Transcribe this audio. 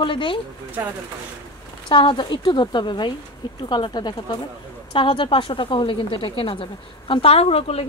বলে দেই 4000, একটু ধরতে হবে ভাই, একটু কালারটা দেখাতে হবে। 4500 টাকা হলে কিন্তু এটা কেনা যাবে, কারণ তাড়াহুড়ো করলে।